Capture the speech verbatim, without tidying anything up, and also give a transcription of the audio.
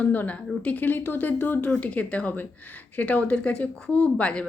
না। রুটি খেলেই তো ওদের দুধ রুটি খেতে হবে, সেটা ওদের কাছে খুব বাজে।